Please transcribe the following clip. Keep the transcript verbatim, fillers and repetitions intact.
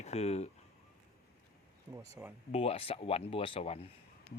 คือ บัวสวรรค์ บัวสวรรค์บัวสวรรค์